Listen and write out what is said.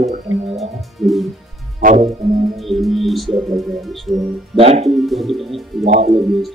Work பண்ணால் தான் முடியும். ஹார்ட் ஒர்க் பண்ணாமல் எதுவுமே ஈஸியாக கிடைக்காது. ஸோ பேட்டில் தோற்றுட்டேன், வாரில்.